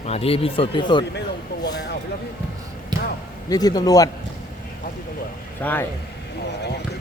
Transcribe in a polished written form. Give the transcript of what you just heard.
มาที่พี่สุดพี่สุด ไม่ลงตัวไงเอาพี่แล้วพี่ อ้าว นี่ทีมตำรวจ เอาที่ตำรวจเหรอ ใช่ อ๋อ